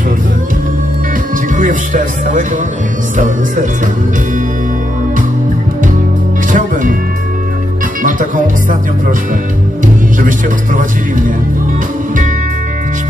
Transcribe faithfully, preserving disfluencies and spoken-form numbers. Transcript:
Dziękuję szczerze z całego, z całego serca. Chciałbym, mam taką ostatnią prośbę, żebyście odprowadzili mnie.